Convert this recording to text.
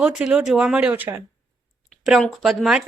ચીલો જોવા મળ્યો છે. પ્રમુખ પદ માટે.